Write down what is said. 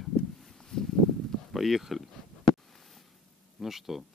Поехали. Ну что,